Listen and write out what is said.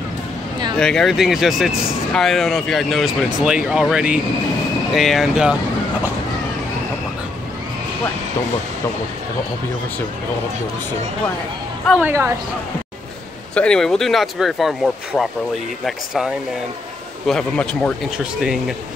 No. Like everything is just, it's, I don't know if you guys noticed, but it's late already. And don't look. What? Don't look, don't look. It'll all be over soon. It'll all be over soon. What? Oh my gosh. So anyway, we'll do Knott's Berry Farm more properly next time, and we'll have a much more interesting